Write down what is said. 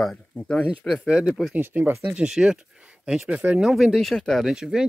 Então a gente prefere, depois que a gente tem bastante enxerto, a gente prefere não vender enxertado. A gente vende.